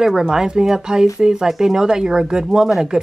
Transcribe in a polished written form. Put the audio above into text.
It reminds me of Pisces. Like, they know that you're a good woman, a good